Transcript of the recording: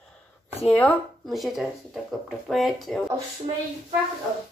Vlastně jo, můžete se takhle propojit, jo. Osmý fakt o.